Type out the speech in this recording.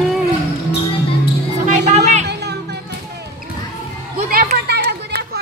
Okay, bawi. Good effort tayo, good effort.